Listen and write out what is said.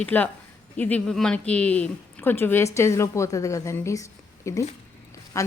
ఇట్లా ఇది మనకి కొంచెం వేస్టేజ్లో పోతుంది కదండి ఇది.